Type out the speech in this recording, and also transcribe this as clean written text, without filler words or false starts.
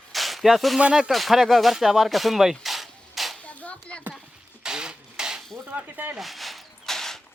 त्या सुनबाई नाही का खऱ्या घरच्या बारक्या सुनबाई? उठवा की त्याला.